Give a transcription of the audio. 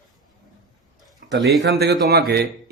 তাহলে এইখান থেকে তোমাকে